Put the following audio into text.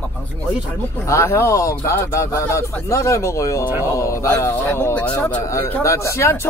방송에. 아, 얘 잘 먹던데. 아, 형, 나 존나 잘 먹어요. 잘 먹어. 잘 먹는데 취한 척 왜 이렇게 하는 거야? 나 취한 척.